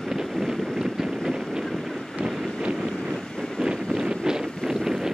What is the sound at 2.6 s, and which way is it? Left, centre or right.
Vehicle, right.